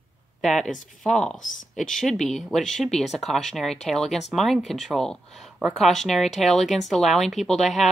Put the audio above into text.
That is false. What it should be is a cautionary tale against mind control, or a cautionary tale against allowing people to